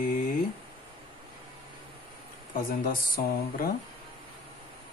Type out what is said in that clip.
Fazendo a sombra.